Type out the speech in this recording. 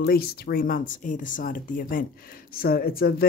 Least 3 months either side of the event. So it's a